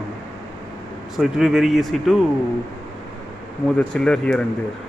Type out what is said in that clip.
So it will be very easy to move the chiller here and there.